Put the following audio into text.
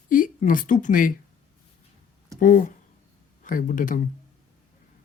І наступний по, хай буде там.